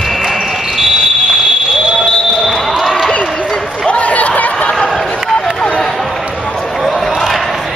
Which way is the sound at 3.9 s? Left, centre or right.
Left.